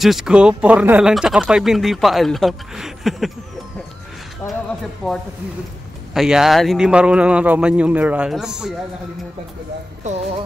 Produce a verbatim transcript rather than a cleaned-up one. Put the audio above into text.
Diyos ko, four na lang tsaka five hindi pa alam. Parang kasi four, tapos dito. Ayan, hindi marunong ng Roman numerals. Alam ko yan, nakalimutan ko lang. Ito.